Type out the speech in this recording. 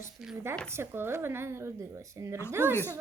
Розповідатися, коли вона народилася. Народилася.